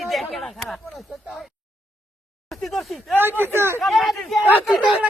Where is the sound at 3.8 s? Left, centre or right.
Centre.